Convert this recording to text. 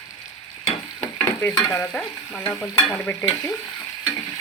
ఉప్పు వేసిన తర్వాత మళ్ళీ కొంచెం కలబెట్టేసి.